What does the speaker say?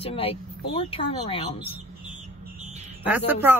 To make 4 turnarounds. That's the problem.